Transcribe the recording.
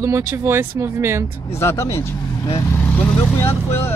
Motivou esse movimento. Exatamente, né? Quando meu cunhado foi